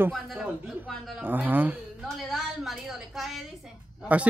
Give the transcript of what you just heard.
Cuando la mujer no le da, al marido le cae, dice. Así.